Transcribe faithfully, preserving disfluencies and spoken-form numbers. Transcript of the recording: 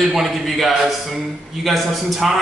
Did want to give you guys some, you guys have some time.